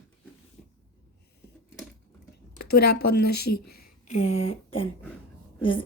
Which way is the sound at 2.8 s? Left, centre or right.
Left.